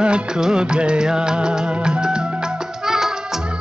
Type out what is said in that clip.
खो गया।